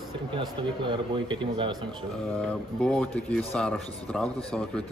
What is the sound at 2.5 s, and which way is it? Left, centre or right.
A man's voice, centre.